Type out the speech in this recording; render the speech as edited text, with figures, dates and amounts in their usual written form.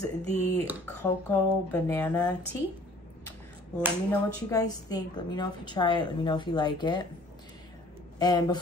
The Cocobanana tea. Let me know what you guys think. Let me know if you try it. Let me know if you like it. And before